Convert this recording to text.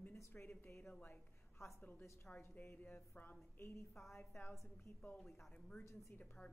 Administrative data like hospital discharge data from 85,000 people. We got emergency department.